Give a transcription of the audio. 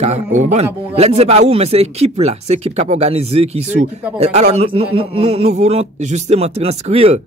Ou konprann? Lè n se pa ou, men se ekip la, se ekip k ap òganize ki sou. Alò, nous voulons justement transcrire.